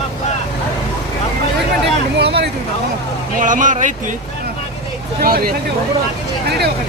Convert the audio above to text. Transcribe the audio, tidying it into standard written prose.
एक मिनिट, एक मिनिट, मोळा मारा इथून. मोळा मारा येतोय. खाली ठेवा, खाली ठेवा, खाली.